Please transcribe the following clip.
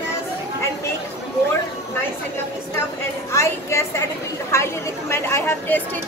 And make more nice and lovely stuff, and I guess that it will highly recommend. I have tasted.